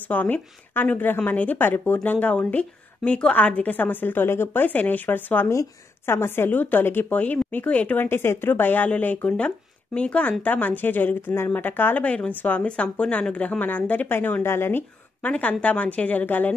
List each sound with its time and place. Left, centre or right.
0.1 s a woman's voice: left
1.3 s speech: left
1.6 s speech: left
2.0 s speech: left
3.3 s a woman's voice: left
4.6 s a woman's voice: left
6.0 s speech: left
6.5 s a woman's voice: left
7.2 s speech: left
8.0 s a woman's voice: left
14.4 s speech: left
15.2 s a woman's voice: left